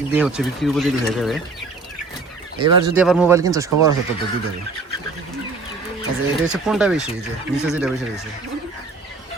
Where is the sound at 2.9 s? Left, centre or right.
Centre.